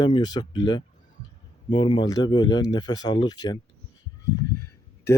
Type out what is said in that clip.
Göremiyorsak bile normalde böyle nefes alırken.